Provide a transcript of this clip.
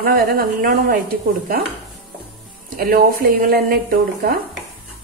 വരെ നല്ലോണം വഴറ്റി കൊടുക്കാം. ലോ ഫ്ലെയിമിൽ തന്നെ ഇട്ട് കൊടുക്കാം.